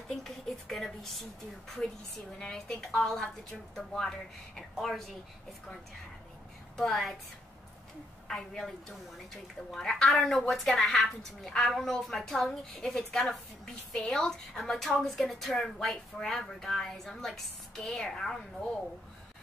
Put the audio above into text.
I think it's gonna be see-through pretty soon, and I think I'll have to drink the water, and RJ is going to have it. But I really don't want to drink the water. I don't know what's gonna happen to me. I don't know if my tongue, if it's gonna be failed, and my tongue is gonna turn white forever, guys. I'm like scared. I don't know.